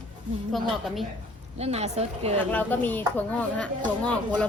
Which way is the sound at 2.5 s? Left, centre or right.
Centre.